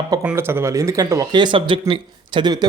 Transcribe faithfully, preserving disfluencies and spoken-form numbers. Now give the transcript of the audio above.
తప్పకుండా చదవాలి. ఎందుకంటే ఒకే సబ్జెక్ట్ని చదివితే.